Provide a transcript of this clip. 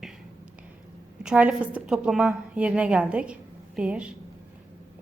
Üçerli fıstık toplama yerine geldik. 1.